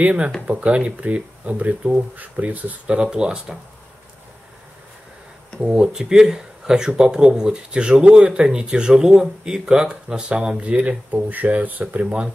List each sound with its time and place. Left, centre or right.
0.0 s speech: right
3.0 s speech: centre
5.6 s speech: centre